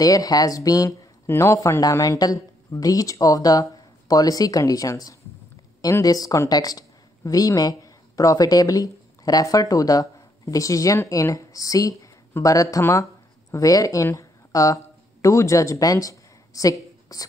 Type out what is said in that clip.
There has been no fundamental breach of the policy conditions. In this context, we may profitably refer to the decision in C. Bharathamma, wherein a two-judge bench